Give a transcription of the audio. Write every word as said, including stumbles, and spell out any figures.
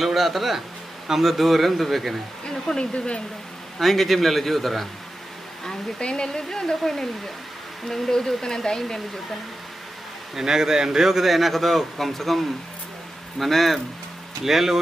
Udah tara am do durem dube kene। Ena kono dube endo। Aing ke jim lelu ju tara। Aing kita ini lelu ju ando koy lelu ju। Ando ando uju tana da aing lelu ju tana। Ena keda enreo keda ena kodo kom se kom mane lel।